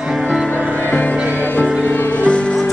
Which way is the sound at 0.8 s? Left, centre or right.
Left.